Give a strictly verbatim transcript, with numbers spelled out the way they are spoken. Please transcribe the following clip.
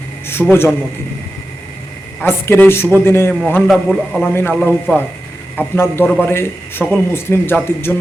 শুভ জন্মদিন। আজকের এই শুভ দিনে মহান রাব্বুল আলামিন আল্লাহ পাক আপনার দরবারে সকল মুসলিম জাতির জন্য।